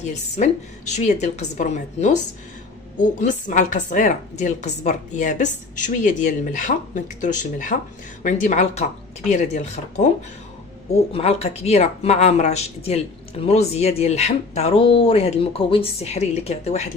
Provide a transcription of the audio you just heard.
ديال السمن، شوية ديال القزبر ومعدنوس، ونص معلقه صغيرة ديال القزبر يابس، شوية ديال الملحة، ما نكثروش الملحة، وعندي معلقه كبيرة ديال الخرقوم، ومعلقة كبيرة مع مراش ديال المروزيه ديال اللحم. ضروري هذا المكون السحري اللي كيعطي واحد.